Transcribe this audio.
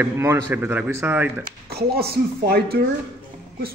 Mono sempre dalla Side. Colossal Fighter. Questo.